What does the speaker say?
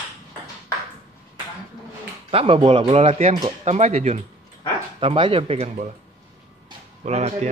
Tambah bola, bola latihan kok. Tambah aja, Jun. Hah? Tambah aja pegang bola. Bola latihan.